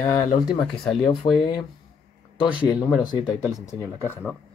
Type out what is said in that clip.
La última que salió fue Toshi, el número 7. Ahorita les enseño la caja, ¿no?